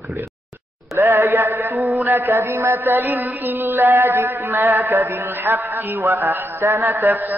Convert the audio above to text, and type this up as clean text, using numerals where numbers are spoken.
کړې. لا يأتونك بمثل إلا جئناك بالحق وأحسن.